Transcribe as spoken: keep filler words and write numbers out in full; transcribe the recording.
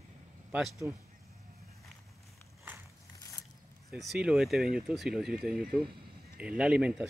Pasto. Siloé T V en YouTube, Siloé T V en YouTube, en la alimentación.